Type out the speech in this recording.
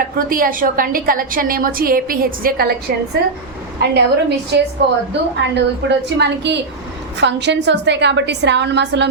ప్రకృతి అశోక్ అండి. Collection name వచ్చి APHJ collections. And ఎవరు మిస్ చేసుకోవద్దు. అండ్ ఇప్పుడు వచ్చి మనకి ఫంక్షన్స్ వస్తాయి కాబట్టి శ్రావణ మాసంలో.